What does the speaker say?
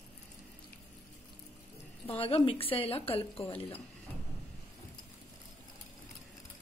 బాగా మిక్స్ అయ్యేలా కలుపుకోవాలి ఇలా.